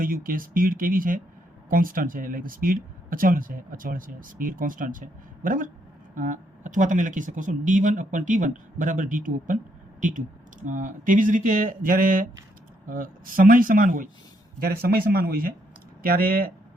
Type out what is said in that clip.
કહ્યું કે સ્પીડ કેવી છે? કોન્સ્ટન્ટ છે, એટલે કે સ્પીડ અચળ છે, અચળ છે, સ્પીડ કોન્સ્ટન્ટ છે, બરાબર? અથવા તમે લખી શકો છો D1 upon T1 બરાબર D2 upon T2. તેવી જ રીતે જ્યારે સમય સમાન હોય, જ્યારે સમય સમાન હોય છે ત્યારે.